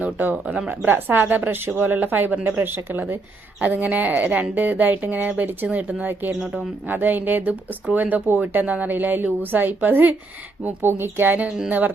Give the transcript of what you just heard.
കേട്ടോ. നമ്മൾ സാധാ ബ്രഷ് പോലുള്ള ഫൈബറിന്റെ ബ്രഷൊക്കെ ഉള്ളത് അതിങ്ങനെ രണ്ട് ഇതായിട്ട് ഇങ്ങനെ വലിച്ചു നീട്ടുന്നതൊക്കെ ആയിരുന്നു കേട്ടോ. അത് അതിന്റെ ഇത് സ്ക്രൂ എന്തോ പോയിട്ട് എന്താണെന്നറിയില്ല, ലൂസായി. ഇപ്പം അത് പൊങ്ങിക്കാനും.